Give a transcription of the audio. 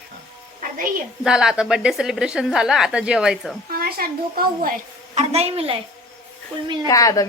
अर्धा ही है. झालं आता, बर्थडे सेलिब्रेशन झालं, आता जेवायचं. हमारे साथ धोखा हुआ है, अर्धा ही मिला है, फुल मिलना. काय आता?